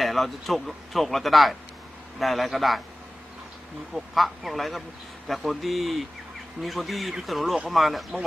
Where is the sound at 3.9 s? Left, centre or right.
Centre.